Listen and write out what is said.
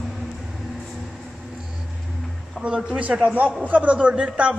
Carburador tudo insertado no álcool. O carburador dele tá